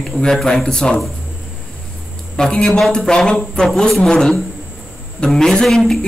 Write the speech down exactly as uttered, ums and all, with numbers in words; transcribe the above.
We are trying to solve. Talking about the problem proposed model, the major